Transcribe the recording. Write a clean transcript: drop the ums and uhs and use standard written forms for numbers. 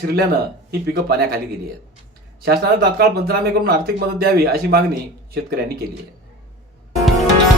शिरल्यानं ही पिकं पाण्याखाली गेली आहेत. शासनानं तात्काळ पंचनामे करून आर्थिक मदत द्यावी अशी मागणी शेतकऱ्यांनी केली आहे.